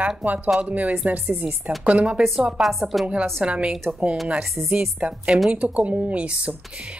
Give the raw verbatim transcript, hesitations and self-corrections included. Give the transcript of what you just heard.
Com o atual do meu ex-narcisista. Quando uma pessoa passa por um relacionamento com um narcisista, é muito comum isso.